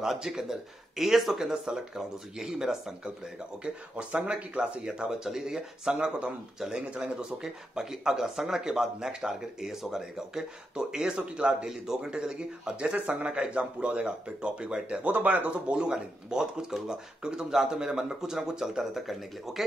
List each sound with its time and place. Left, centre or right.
0.0 s speech: centre
3.9 s speech: right
12.8 s speech: right
15.0 s speech: right
15.7 s speech: centre